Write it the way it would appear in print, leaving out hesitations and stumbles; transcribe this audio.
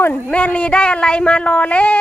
แม่ลีได้อะไรมารอแล้